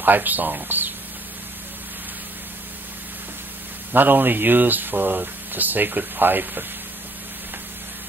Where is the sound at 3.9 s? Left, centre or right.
Right.